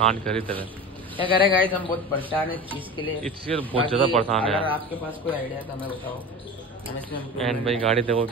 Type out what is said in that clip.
परेशान करी तरह। क्या करें गाइस, हम बहुत परेशान हैं इस चीज़ के लिए। इस चीज़ बहुत ज़्यादा परेशान है। अगर आपके पास कोई आइडिया है तो हमें बताओ, हम इसमें एंड भाई गाड़ी देखो।